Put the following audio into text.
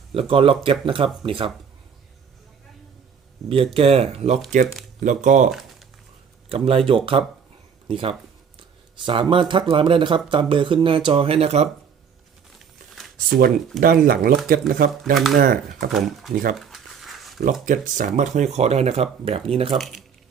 แล้วก็ล็อกเก็ตนะครับนี่ครับ เบี้ยแก้ล็อกเก็ตแล้วก็ กำไลหยกครับนี่ครับ สามารถทักไลน์มาได้นะครับ ตามเบอร์ขึ้นหน้าจอให้นะครับ ส่วนด้านหลังล็อกเก็ตนะครับ ด้านหน้าครับผมนี่ครับ ล็อกเก็ตสามารถห้อยคอได้นะครับ แบบนี้นะครับ